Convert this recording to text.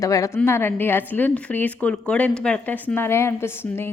పెడుతున్నారండి అసలు free school కూడా ఇంత పెట్టేస్తున్నారే అనిపిస్తుంది.